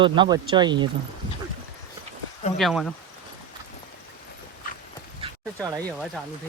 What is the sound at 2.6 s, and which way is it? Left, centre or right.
Speech, centre.